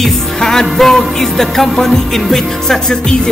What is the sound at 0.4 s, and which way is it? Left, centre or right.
Music, centre.